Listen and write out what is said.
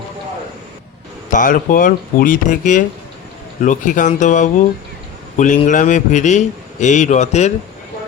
তারপর পুরী থেকে লক্ষ্মীকান্তবাবু কুলিনগ্রামে ফিরেই এই রথের।